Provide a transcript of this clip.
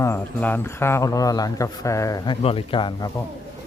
ร้านข้าวแล้วก็ร้านกาแฟให้บริการครับผม